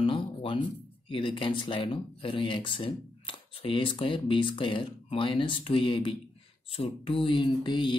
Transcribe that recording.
1 இது cancel ஆகிடும், வெறும் x. So a square b square minus 2ab. So 2 into.